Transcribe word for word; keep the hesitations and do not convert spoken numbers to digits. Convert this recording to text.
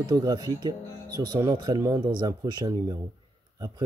Photographique sur son entraînement dans un prochain numéro. Après.